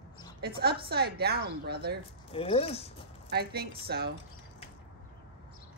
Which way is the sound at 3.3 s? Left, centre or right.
Right.